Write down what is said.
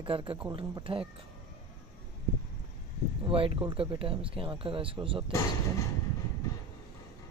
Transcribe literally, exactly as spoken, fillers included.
घर का गोल्डन पट्ठा एक वाइट गोल्ड का बेटा है। इसके आँख का गाइस क्लोज अप देख सकते हैं।